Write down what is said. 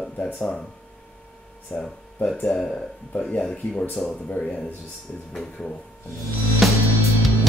That song. So, but yeah, the keyboard solo at the very end is really cool.